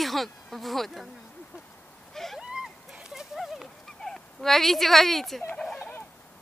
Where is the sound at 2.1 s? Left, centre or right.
Centre.